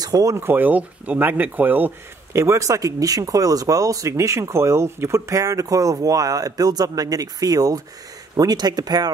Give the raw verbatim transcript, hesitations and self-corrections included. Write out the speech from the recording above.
Horn coil, or magnet coil, it works like ignition coil as well. So the ignition coil, you put power in a coil of wire, it builds up a magnetic field. When you take the power